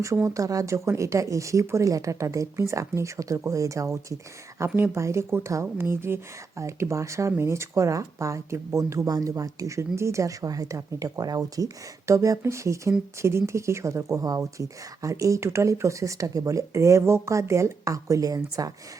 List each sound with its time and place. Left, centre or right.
0.3 s speech: right